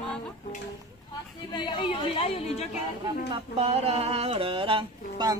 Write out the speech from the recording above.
Iyo, ayo, yo. Pam.